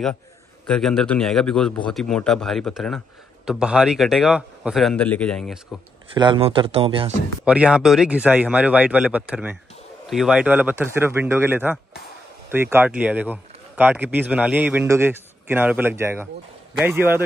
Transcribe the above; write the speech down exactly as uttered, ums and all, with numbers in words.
घर के अंदर तो नहीं आएगा because बहुत ही मोटा भारी पत्थर है ना, तो बाहर ही कटेगा और फिर अंदर लेके जाएंगे इसको। फिलहाल मैं उतरता हूँ अब यहाँ से। और यहाँ पे हो रही घिसाई हमारे वाइट वाले पत्थर में। तो ये वाइट वाला पत्थर सिर्फ विंडो के लिए था, तो ये काट लिया, देखो काट के पीस बना लिया, ये विंडो के किनारे पे लग जाएगा। गाइस ये वाला तो।